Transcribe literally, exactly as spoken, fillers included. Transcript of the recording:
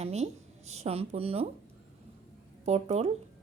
আমি সম্পূর্ণ পটল।